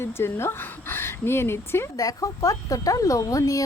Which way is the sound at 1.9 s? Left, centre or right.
Left.